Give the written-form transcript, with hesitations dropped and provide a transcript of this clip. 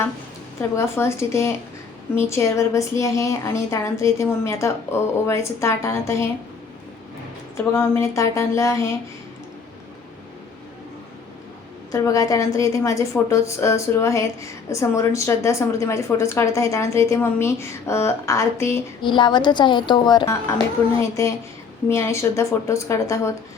तर बघा, फर्स्ट इथे मी चेअरवर बसली आहे आणि त्यानंतर इथे मम्मी आता ओवाळीचं ताट आणत आहे. तर बघा, मम्मीने ताट आणलं आहे. तर बघा, त्यानंतर इथे माझे फोटोज सुरू आहेत. समोरून श्रद्धा, समृद्धी माझे फोटोज काढत आहे. त्यानंतर इथे मम्मी आरती लावतच आहे तोवर. आम्ही पुन्हा इथे मी आणि श्रद्धा फोटोज काढत आहोत.